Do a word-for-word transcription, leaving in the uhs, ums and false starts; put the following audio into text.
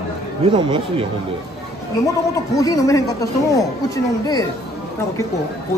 値段も安いやん、ほんで。もともとコーヒー飲めへんかった人もうち飲んで、なんか結構。